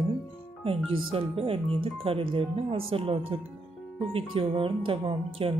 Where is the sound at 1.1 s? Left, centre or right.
Right.